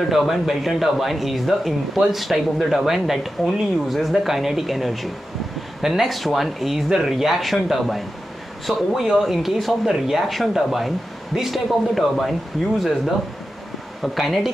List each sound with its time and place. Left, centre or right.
0.1 s speech: centre
8.7 s speech: centre
9.2 s speech: centre